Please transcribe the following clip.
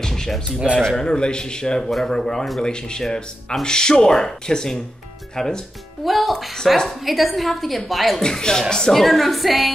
Relationships. You guys are in a relationship, whatever. We're all in relationships. I'm sure kissing happens. Well, it doesn't have to get violent though. You know what I'm saying?